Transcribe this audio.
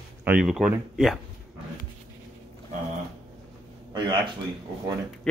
Are you recording? Yeah. All right. Are you actually recording?